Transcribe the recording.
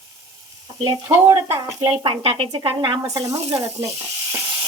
आपल्या थोडं आपल्याला पाणी टाकायचं, कारण हा मसाला मग जळत नाही.